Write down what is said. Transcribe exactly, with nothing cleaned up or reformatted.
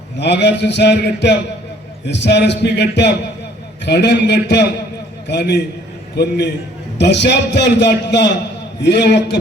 నాగార్జున సాగర్ కట్టాం, ఎస్ఆర్ఎస్పి కట్టాం, కడెం కట్టాం. కానీ కొన్ని దశాబ్దాలు దాటినా ఏ ఒక్క